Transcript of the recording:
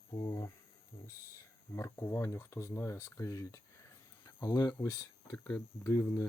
По ось маркуванню, хто знає, скажіть. Але ось таке дивне.